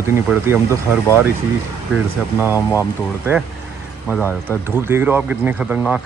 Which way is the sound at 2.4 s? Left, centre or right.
Centre.